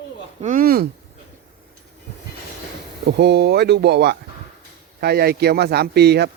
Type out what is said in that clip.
โอ้โห ดูเบาะว่ะ ชายใหญ่เกี่ยวมา 3 ปีครับ